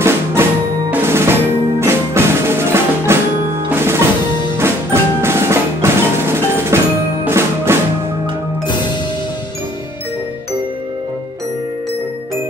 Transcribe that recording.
(no speech)